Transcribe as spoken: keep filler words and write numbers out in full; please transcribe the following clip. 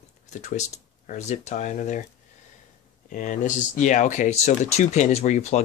with a twist or a zip tie under there. And this is, yeah, okay, so the two pin is where you plug